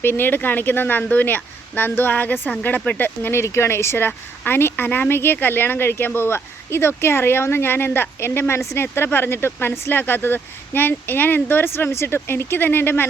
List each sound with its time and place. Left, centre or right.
0.0 s speech: left
3.4 s a woman's voice: left